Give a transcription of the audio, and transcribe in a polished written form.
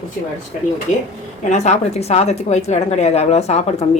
குடிச்சி வடிச்சு தண்ணி ஊற்றி. ஏன்னா சாப்பிட்றதுக்கு சாதத்துக்கு வயிற்றுல இடம் கிடையாது, அவ்வளோ சாப்பாடு கம்மி.